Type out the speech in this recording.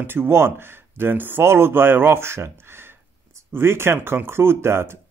21, then followed by eruption. We can conclude that